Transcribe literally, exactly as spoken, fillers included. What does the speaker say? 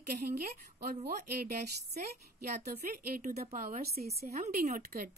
कहेंगे और वो ए डैश से या तो फिर A to the power C से हम डिनोट करते।